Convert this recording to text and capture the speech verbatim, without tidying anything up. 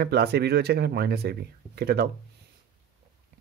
Plus A B রয়েছে, এখানে minus A B, কেটে দাও।